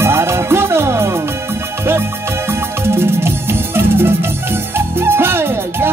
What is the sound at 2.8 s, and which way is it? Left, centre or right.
Music, right.